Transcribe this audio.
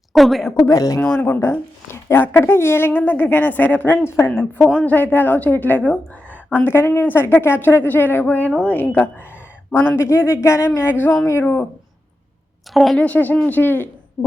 కుబేరలింగం అనుకుంటా. ఎక్కడికి ఏ లింగం దగ్గరికైనా సరే ఫ్రెండ్స్ ఫోన్స్ అయితే అలౌ చేయట్లేదు. అందుకని నేను సరిగ్గా క్యాప్చర్ అయితే చేయలేకపోయాను. ఇంకా మనం దిగ్గానే మ్యాక్సిమం మీరు రైల్వే స్టేషన్ నుంచి.